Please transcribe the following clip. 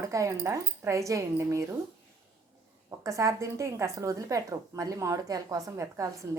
మామిడికాయ ఉండ ట్రై చేయండి మీరు. ఒక్కసారి తింటే ఇంక అసలు వదిలిపెట్టరు, మళ్ళీ మామిడికాయల కోసం వెతకాల్సిందే.